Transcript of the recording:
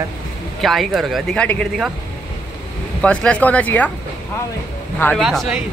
क्या ही करोगे। दिखा टिकट दिखा, फर्स्ट क्लास का होना चाहिए। हाँ भाई। हाँ, दिखा।